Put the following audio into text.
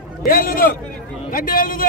700 700.